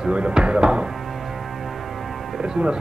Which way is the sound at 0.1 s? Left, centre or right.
Right.